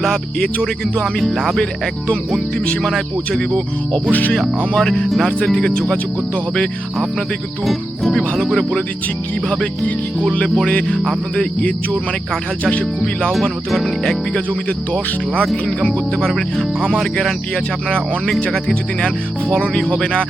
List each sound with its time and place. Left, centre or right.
0.0 s music: centre
1.0 s speech: centre
4.1 s music: left
4.7 s music: centre
5.5 s speech: left
7.6 s speech: centre
9.5 s speech: centre
10.9 s speech: centre
13.3 s music: centre
18.7 s speech: centre